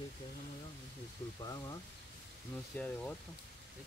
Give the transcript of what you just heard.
Disculpa, ¿va? No sea de otro.